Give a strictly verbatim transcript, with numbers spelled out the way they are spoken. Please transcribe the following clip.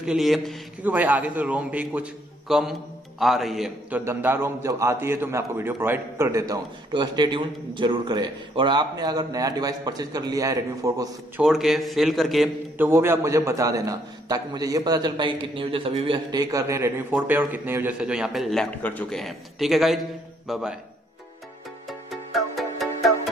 के लिए, क्योंकि भाई आगे से रोम भी कुछ कम आ रही है, तो दमदार रोम जब आती है तो मैं आपको वीडियो प्रोवाइड कर देता हूँ, तो स्टे ट्यून जरूर करें। और आपने अगर नया डिवाइस परचेज कर लिया है रेडमी फोर को छोड़ के सेल करके, तो वो भी आप मुझे बता देना, ताकि मुझे ये पता चल पाए कि कितने यूजर्स अभी भी स्टे कर रहे हैं रेडमी फोर पे और कितने यूजर्स है जो यहाँ पे लेफ्ट कर चुके हैं। ठीक है guys, bye bye.